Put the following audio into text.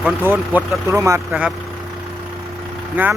Control กดอัตโนมัตินะครับ งาม